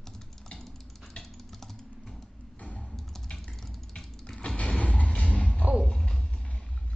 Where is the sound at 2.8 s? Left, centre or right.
Centre.